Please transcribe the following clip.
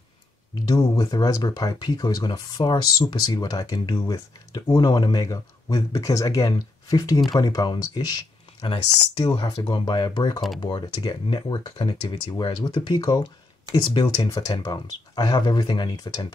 do with the Raspberry Pi Pico is going to far supersede what I can do with the Uno and Omega, because again, 15, 20 pounds ish, and I still have to go and buy a breakout board to get network connectivity. Whereas with the Pico, it's built in for £10. I have everything I need for £10.